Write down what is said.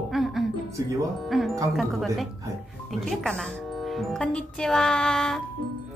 次は韓国語で。はい。できるかな。こんにちは。